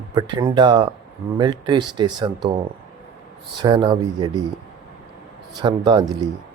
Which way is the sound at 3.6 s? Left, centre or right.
Centre.